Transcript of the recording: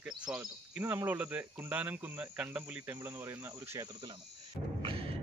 സ്വാഗതം. ഇന്ന് നമ്മളുള്ളത് കുണ്ടാനം കുന്ന് കണ്ടംപുലി ടെമ്പിൾ എന്ന് പറയുന്ന ഒരു ക്ഷേത്രത്തിലാണ്.